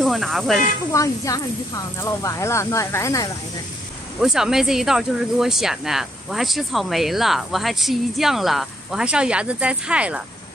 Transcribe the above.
给我拿回来。不光鱼酱，还有鱼汤呢，老白了，奶白奶白的。我小妹这一道就是给我显摆，我还吃草莓了，我还吃鱼酱了，我还上园子摘菜了。